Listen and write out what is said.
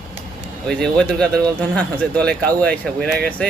ওই যে ওবায়দুল কাদের বলতো না যে দলে কাউয়া এসে বইরা গেছে।